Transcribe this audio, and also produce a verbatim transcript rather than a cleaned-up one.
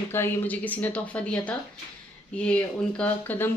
का ये मुझे किसी ने तोहफ़ा दिया था, ये उनका कदम।